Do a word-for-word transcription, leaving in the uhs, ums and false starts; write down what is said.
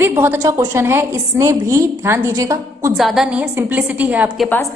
भी बहुत अच्छा क्वेश्चन है, इसमें भी ध्यान दीजिएगा, कुछ ज्यादा नहीं है, सिंप्लिसिटी है आपके पास।